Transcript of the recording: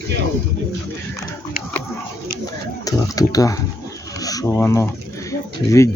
Так, тут що воно від.